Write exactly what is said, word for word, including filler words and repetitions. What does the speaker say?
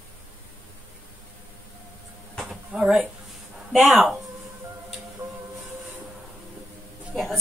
All right. Now, yeah, let's